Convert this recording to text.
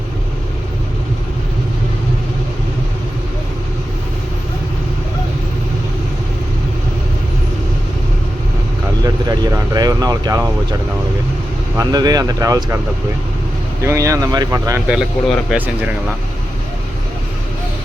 கல் எடுத்துகிட்டு அடிக்கிறான் டிரைவர்னா அவ்வளோ கேவலமாக போச்சு அவங்களுக்கு. வந்தது அந்த ட்ராவல்ஸ்காரன் தப்பு. இவங்க ஏன் அந்த மாதிரி பண்ணுறாங்கன்னு தெரியல. கூட வர பேசஞ்சருங்கெல்லாம்.